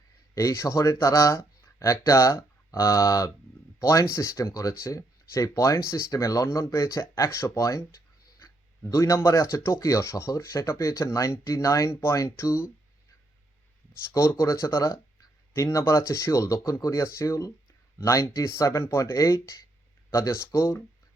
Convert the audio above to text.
এই শহরে তারা একটা পয়েন্ট সিস্টেম করেছে। সেই পয়েন্ট সিস্টেমে লন্ডন পেয়েছে 100 পয়েন্ট। 2 নম্বরে আছে টোকিও শহর, সেটা পেয়েছে 99.2 স্কোর করেছে তারা। 3 নম্বর আছে সিওল, দক্ষিণ কোরিয়ার সিওল, 97.8 তাদের স্কোর।